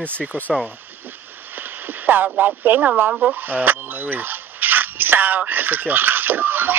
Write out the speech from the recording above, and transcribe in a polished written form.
Siko sawa. Sawa basi, haina mambo. I am on my way. Sawa. Take care.